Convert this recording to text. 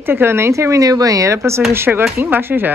Eita, que eu nem terminei o banheiro, a pessoa já chegou aqui embaixo já.